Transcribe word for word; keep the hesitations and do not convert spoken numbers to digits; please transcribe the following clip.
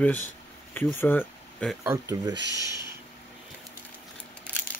Cufant, and Arctovish.